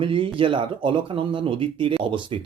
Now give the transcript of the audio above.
জেলার অলকানন্দা নদীর তীরে অবস্থিত।